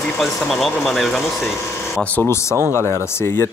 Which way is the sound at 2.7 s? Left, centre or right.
Left.